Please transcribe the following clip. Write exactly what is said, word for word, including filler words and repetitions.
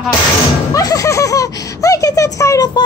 I guess that's kind of funny.